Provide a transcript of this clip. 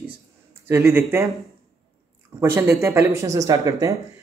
चलिए देखते हैं क्वेश्चन देखते हैं। पहले क्वेश्चन से स्टार्ट करते हैं।